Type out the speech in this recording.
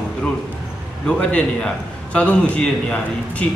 သူတို့လိုအပ်တဲ့နေရာစားသုံးသူရှိတဲ့နေရာတွေထိ။